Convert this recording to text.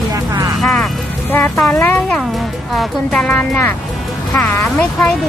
ค่ะ ค่ะแต่ตอนแรกอย่างคุณจรันน่ะขาไม่ค่อยดี